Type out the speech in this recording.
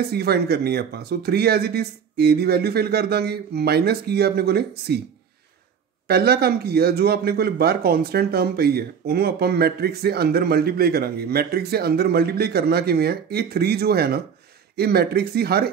C find کرنی ہے آپاں۔ So 3 as it is, a the value فل کر داں گے، مائنس کی ہے اپنے کولے؟ C۔ پہلا کم کی ہے؟ جو اپنے کول باہر کانسٹنٹ ٹرم پئی ہے، اوہنوں آپاں میٹرکس دے اندر ملٹی پلائی کراں گے۔ میٹرکس دے اندر ملٹی پلائی کرنا کیویں ہے؟ ایہہ 3 جو ہے نا، ایہہ میٹرکس دی ہر